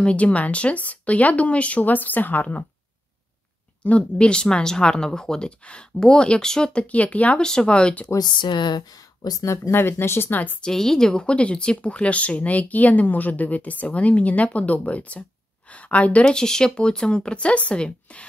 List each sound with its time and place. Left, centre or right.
0.0 s speech: left
3.8 s speech: left
7.3 s speech: centre
9.7 s speech: left
10.3 s a woman's voice: left
10.6 s a woman's voice: centre; by 16.3 s left
16.3 s speech: centre